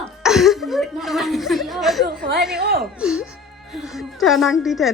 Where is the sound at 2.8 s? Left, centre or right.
Centre.